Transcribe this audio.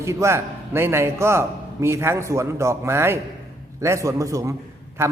คิดว่าไหนๆก็มีทั้งสวนดอกไม้ และสวนผสมทำ